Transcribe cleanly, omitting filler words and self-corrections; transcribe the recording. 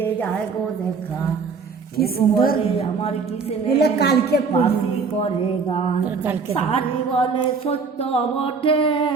যায় গো দেখা। কি সুন্দর। বলে আমার কৃষ্ণে এগুলো কালকে বাসি করে গান। কালকে। সারি বলে সত্য বটে।